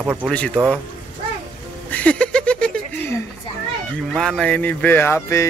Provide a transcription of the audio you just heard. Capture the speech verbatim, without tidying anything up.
Lapor polisi toh. Gimana ini B H P?